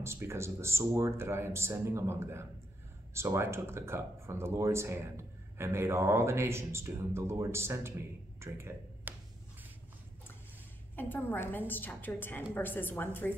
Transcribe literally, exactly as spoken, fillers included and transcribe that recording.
Because of the sword that I am sending among them. So I took the cup from the Lord's hand and made all the nations to whom the Lord sent me drink it. And from Romans chapter ten, verses one through